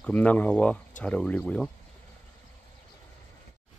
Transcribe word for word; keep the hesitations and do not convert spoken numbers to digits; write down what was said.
금낭화와 잘 어울리고요.